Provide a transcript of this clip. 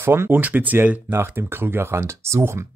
Von und speziell nach dem Krügerrand suchen.